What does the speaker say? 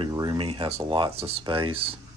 Pretty roomy, has lots of space.